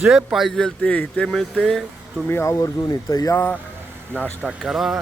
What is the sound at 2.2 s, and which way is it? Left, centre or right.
Speech, left.